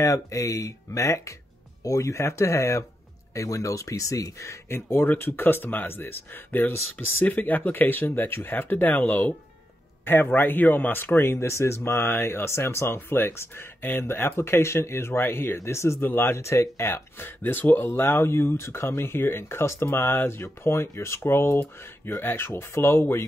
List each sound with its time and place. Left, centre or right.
0.0 s speech: left
4.6 s speech: left
10.3 s speech: left
11.3 s speech: left
16.0 s speech: left